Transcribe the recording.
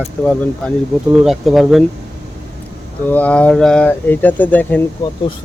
রাখতে পারবেন, পানির বোতলও রাখতে পারবেন। তো আর এইটাতে দেখেন কত।